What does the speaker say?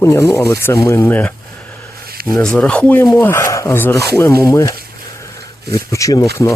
Ну, але це ми не зарахуємо, а зарахуємо ми відпочинок на